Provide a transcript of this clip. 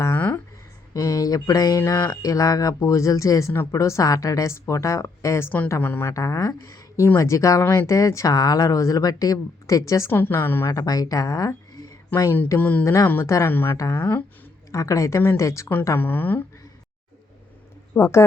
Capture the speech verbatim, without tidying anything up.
ఎప్పుడైనా ఇలాగ పూజలు చేసినప్పుడు సాటర్డేస్ పూట వేసుకుంటాం అనమాట. ఈ మధ్యకాలం అయితే చాలా రోజులు బట్టి తెచ్చేసుకుంటున్నాం అనమాట. బయట మా ఇంటి ముందునే అమ్ముతారనమాట. అక్కడైతే మేము తెచ్చుకుంటాము. ఒక.